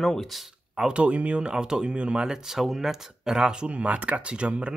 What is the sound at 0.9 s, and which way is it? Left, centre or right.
Speech, right.